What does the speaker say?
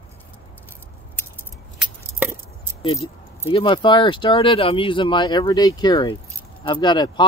To get my fire started, I'm using my everyday carry. I've got a